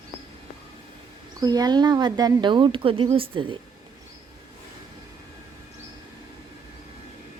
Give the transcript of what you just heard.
కుయ్యాలనా వద్దని డౌట్ కొద్దిగా వస్తుంది.